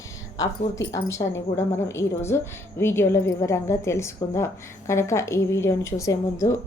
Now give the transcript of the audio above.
ఆ పూర్తి అంశాన్ని కూడా మనం ఈరోజు వీడియోలో వివరంగా తెలుసుకుందాం. కనుక ఈ వీడియోని చూసే ముందు.